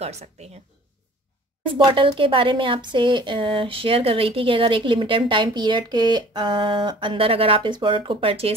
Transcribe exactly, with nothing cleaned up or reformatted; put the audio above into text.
कर सकते हैं। इस बॉटल के बारे में आपसे शेयर कर रही थी कि अगर एक limited time period के अंदर अगर आप इस प्रोडक्ट को परचेज।